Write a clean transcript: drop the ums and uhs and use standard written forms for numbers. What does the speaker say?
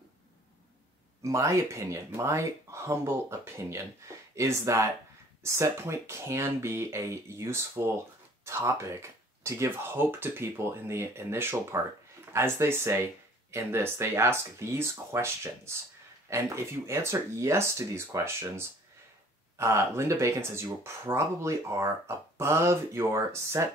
My opinion, my humble opinion, is that Setpoint can be a useful topic to give hope to people in the initial part. As they say in this, they ask these questions. And if you answer yes to these questions, Linda Bacon says you probably are above your set